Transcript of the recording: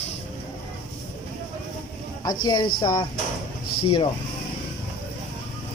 Atienza 0.